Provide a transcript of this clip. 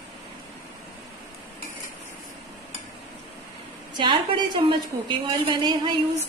4 बड़े चम्मच cooking oil मैंने यहाँ यूज